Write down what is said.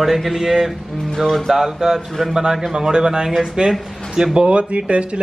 मंगोड़े के लिए जो दाल का चूरन बना के मंगोड़े बनाएंगे इसके, ये बहुत ही टेस्टी।